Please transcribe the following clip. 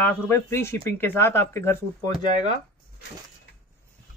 रुपये free shipping के साथ आपके घर सूट पहुंच जाएगा।